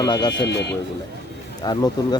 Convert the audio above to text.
গাছের লেবু এগুলো। আর নতুন গাছ।